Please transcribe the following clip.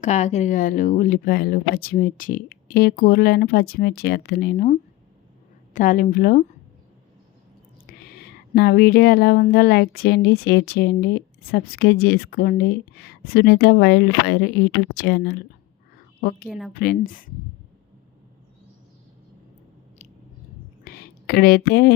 కాకరకాయలు, ఉల్లిపాయలు, పచ్చిమిర్చి, ఏ కూరలైనా పచ్చిమిర్చి వేస్తాను నేను తాలింపులో. నా వీడియో ఎలా ఉందో లైక్ చేయండి, షేర్ చేయండి, సబ్స్క్రైబ్ చేసుకోండి. Sunitha wild fire YouTube channel. ఓకేనా ఫ్రెండ్స్? ఇక్కడైతే.